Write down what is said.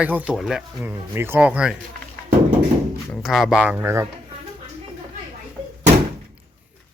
เข้าสวนแหละมีคอกให้ หลังคาบางนะครับ